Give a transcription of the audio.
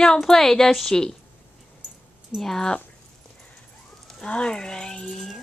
Don't play, does she? Yep. Alright.